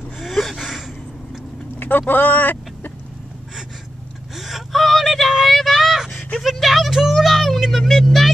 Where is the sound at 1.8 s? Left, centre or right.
Left.